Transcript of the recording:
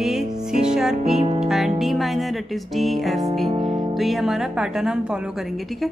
A, C sharp, E and D minor, it is D F A. तो ये हमारा pattern हम follow करेंगे, ठीक है।